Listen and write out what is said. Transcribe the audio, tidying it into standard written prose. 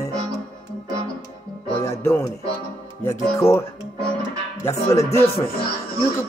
While y'all doing it, y'all get caught, y'all feeling different. You could